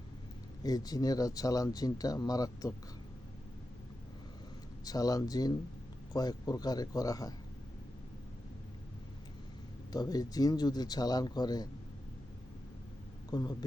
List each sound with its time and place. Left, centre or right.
0.6 s speech: centre
4.9 s speech: centre
9.9 s speech: centre
13.3 s speech: centre